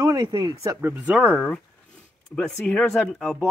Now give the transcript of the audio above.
Anything except observe. But see, here's a